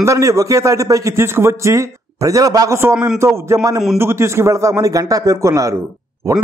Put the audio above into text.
అందరినీ ఒకే తాటిపైకి తీసుకువచ్చి ప్రజల భాగస్వామ్యంతో ఉద్యమాన్ని ముందుకు తీసుకువెళతామని గంటా పేర్కొన్నారు.